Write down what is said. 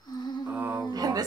Oh, right. And